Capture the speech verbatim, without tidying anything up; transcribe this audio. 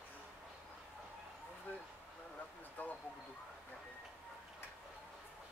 Може да е най-вероятно издала Богодух някъде.